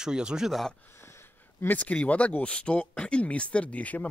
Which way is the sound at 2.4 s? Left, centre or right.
Left.